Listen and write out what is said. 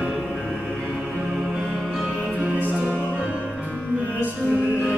Darkness.